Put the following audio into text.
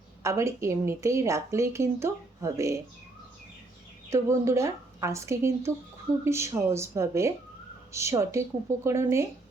আবার এমনিতেই রাখলেই কিন্তু হবে। তো বন্ধুরা, আজকে কিন্তু খুবই সহজভাবে সঠিক উপকরণে।